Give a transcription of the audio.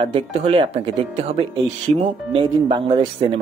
দেখতে হলে আপনাকে দেখতে হবে এই Shimu made in Bangladesh cinema.